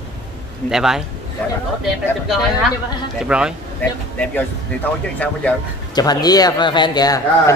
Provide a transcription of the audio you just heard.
Đẹp vậy? Đẹp, chụp rồi hả? Chụp rồi. Đẹp rồi thì thôi chứ sao bây giờ. Chụp hình với fan kìa.